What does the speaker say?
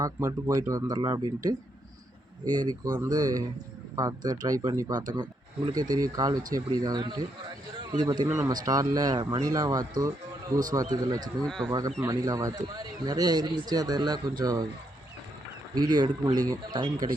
Walk மட்டும் போயிட்டு வந்துடலாம் அப்படின்ட்டு ஏரிக்கு வந்து பார்த்து ட்ரை பண்ணி பார்த்தேங்க. உங்களுக்கே தெரியும் கால் வச்சு எப்படி இதாகுன்ட்டு. இது பார்த்திங்கன்னா நம்ம ஸ்டாலில் மணிலா வாத்து, கூஸ் வாத்து இதெல்லாம் வச்சுருந்தாங்க. இப்போ பார்க்குறது மணிலா வாத்து நிறைய இருந்துச்சு. அதெல்லாம் கொஞ்சம் வீடியோ எடுக்க முடியலைங்க, டைம்.